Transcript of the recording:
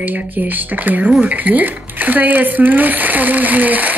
Jakieś takie rurki. Tutaj jest mnóstwo różnych